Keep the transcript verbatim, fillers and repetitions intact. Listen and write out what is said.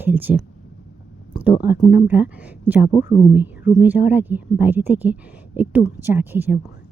খেলছে। তো এখন আমরা যাব রুমে। রুমে যাওয়ার আগে বাইরে থেকে একটু চা খেয়ে যাব।